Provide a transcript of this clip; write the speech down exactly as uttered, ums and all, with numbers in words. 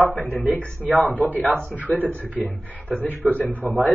In den nächsten Jahren dort die ersten Schritte zu gehen, das nicht bloß in Verwaltung.